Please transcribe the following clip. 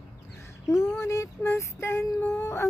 Ngunit masdan mo ang